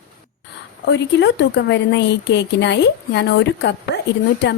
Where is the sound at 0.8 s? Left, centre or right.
Left.